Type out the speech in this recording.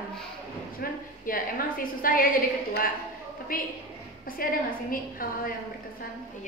Cuman ya emang sih susah ya jadi ketua. Tapi pasti ada nggak sih, Mi, hal-hal yang berkesan? Iya.